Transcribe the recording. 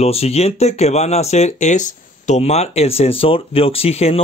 Lo siguiente que van a hacer es tomar el sensor de oxígeno.